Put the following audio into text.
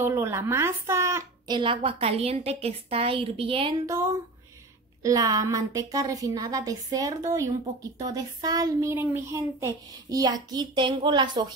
Solo la masa, el agua caliente que está hirviendo, la manteca refinada de cerdo y un poquito de sal, miren mi gente. Y aquí tengo las hojitas.